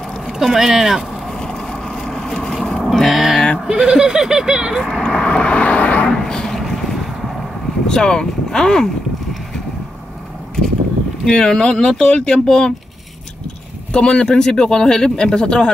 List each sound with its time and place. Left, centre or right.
0.3 s speech: centre
1.3 s vehicle: centre
2.9 s vehicle: centre
3.6 s goat: centre
4.7 s vehicle: centre; by 6.0 s left
6.2 s vehicle: centre
7.8 s speech: centre
11.2 s speech: centre
13.9 s speech: centre